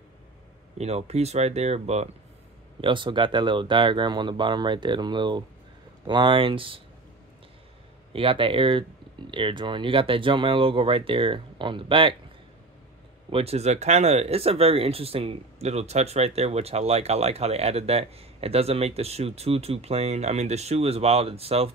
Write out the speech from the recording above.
You know, piece right there. But you also got that little diagram on the bottom right there, them little lines. You got that Air Jordan. You got that Jumpman logo right there on the back, which is a kind of, it's a very interesting little touch right there, which I like. I like how they added that. It doesn't make the shoe too plain. I mean, the shoe is wild itself,